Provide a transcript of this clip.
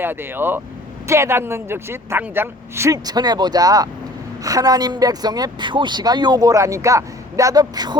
돼요. 깨닫는 즉시 당장 실천해보자. 하나님 백성의 표시가 요거라니까 나도.